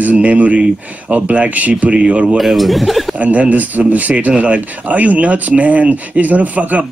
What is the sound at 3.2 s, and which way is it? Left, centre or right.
Speech, right.